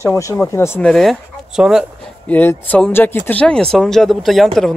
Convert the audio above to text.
Çamaşır makinesi nereye? Sonra salıncak getireceksin ya, salıncağı da bu da yan tarafına.